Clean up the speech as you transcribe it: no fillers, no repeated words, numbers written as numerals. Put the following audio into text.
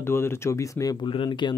2024 में बुलरन के।